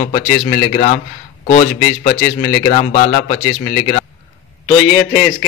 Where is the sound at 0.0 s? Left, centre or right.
Left.